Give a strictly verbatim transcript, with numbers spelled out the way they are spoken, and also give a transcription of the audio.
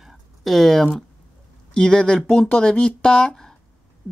Eh, y desde el punto de vista